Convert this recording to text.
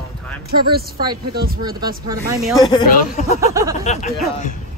Trevor's fried pickles were the best part of my meal. Really? Yeah.